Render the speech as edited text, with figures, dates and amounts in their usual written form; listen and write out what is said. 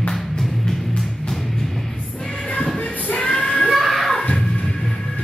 Stand up and shout.